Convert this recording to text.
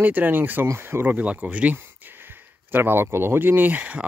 Tréning som urobil ako vždy. Trval okolo hodiny.